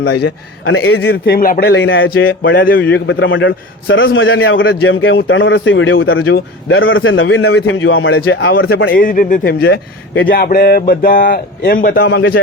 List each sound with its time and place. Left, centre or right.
0.0 s speech: left
0.6 s a man's voice: left
1.0 s speech: left
2.9 s a man's voice: left
8.7 s speech: left